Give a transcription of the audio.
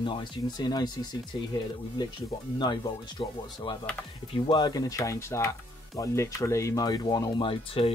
Nice. You can see in OCCT here that we've literally got no voltage drop whatsoever. If you were going to change that, like literally mode 1 or mode 2,